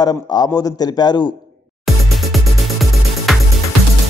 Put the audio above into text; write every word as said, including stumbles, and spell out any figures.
ఆమోదం తెలిపారు.